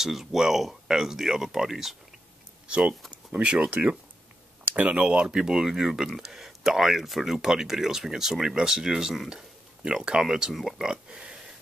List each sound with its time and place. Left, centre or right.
0.0 s speech: centre
3.3 s speech: right; by 9.3 s centre
9.8 s speech: centre